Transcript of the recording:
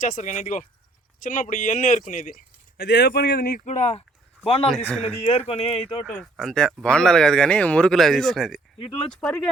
చేస్తారు కానీ ఇదిగో చిన్నప్పుడు ఇవన్నీ ఏరుకునేది. అదే పని కదా నీకు కూడా, బోండాలు తీసుకునేది ఏరుకొని ఈ తోట. అంతే, బోండాలు కాదు కానీ మురుకులు అవి తీసుకునేది. ఇట్లా వచ్చి పరిగె.